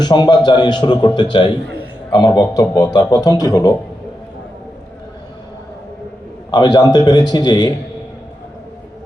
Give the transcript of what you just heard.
সংবাদ জানিয়ে শুরু করতে চাই আমার বক্তব্য। তার প্রথমটি হলো, আমি জানতে পেরেছি যে